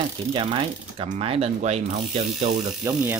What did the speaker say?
Kiểm tra máy, cầm máy lên quay mà không trơn tru được giống như em.